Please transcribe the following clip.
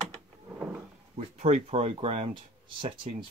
with pre-programmed settings